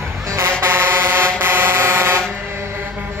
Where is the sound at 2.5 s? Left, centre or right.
Right.